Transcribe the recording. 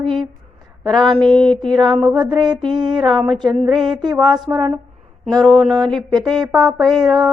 रामेति रामभद्रेति रामचंद्रेति वा स्मरन् नरो न लिप्यते पापैर.